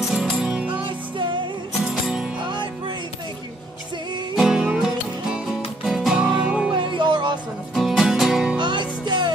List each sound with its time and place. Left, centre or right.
0.1 s music: centre
0.8 s music: right
1.9 s music: centre
4.4 s music: centre
6.7 s music: right
7.7 s music: centre
8.5 s music: right